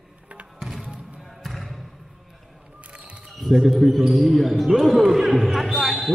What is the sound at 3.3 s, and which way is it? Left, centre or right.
Speech, centre.